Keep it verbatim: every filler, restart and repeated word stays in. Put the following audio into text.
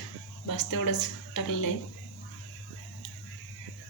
बस तेवढंच टाकलेलं आहे.